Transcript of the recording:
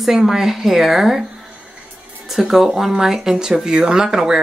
My hair to go on my interview. I'm not gonna wear